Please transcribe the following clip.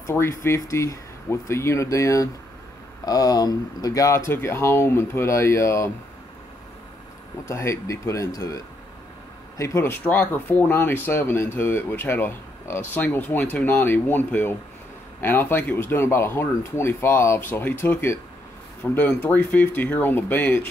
350 with the Uniden. The guy took it home and put a, what the heck did he put into it? He put a Striker 497 into it, which had a single 2290 one pill, and I think it was doing about 125. So he took it from doing 350 here on the bench.